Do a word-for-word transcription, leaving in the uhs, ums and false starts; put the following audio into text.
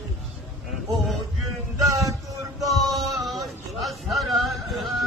O gündə qurban kəsərəm.